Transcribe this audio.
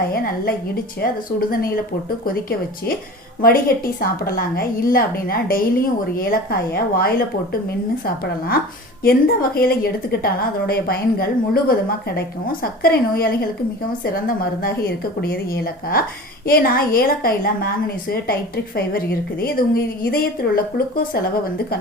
நல்லா இடித்து அதை சுடுதண்ணியில் போட்டு கொதிக்க வச்சு வடிகட்டி சாப்பிடலாங்க. இல்லை அப்படின்னா டெய்லியும் ஒரு ஏலக்காயை வாயில் போட்டு மென்று சாப்பிடலாம். எந்த வகையில் எடுத்துக்கிட்டாலும் அதனுடைய பயன்கள் முழுவதுமாக கிடைக்கும். சர்க்கரை நோயாளிகளுக்கு மிகவும் சிறந்த மருந்தாக இருக்கக்கூடியது ஏலக்காய். ஏன்னா ஏலக்காயில் மேங்கனீஸு, டைட்ரிக் ஃபைபர் இருக்குது. இது உங்கள் இதயத்தில் உள்ள குளுக்கோஸ் அளவை வந்து